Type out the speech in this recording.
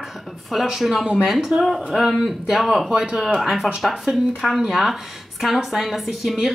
Voller schöner Momente, der heute einfach stattfinden kann, ja. Es kann auch sein, dass sich hier mehrere